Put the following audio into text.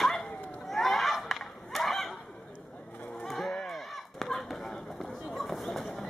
すげえ。